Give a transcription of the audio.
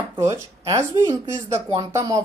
Approach, as we increase the quantum of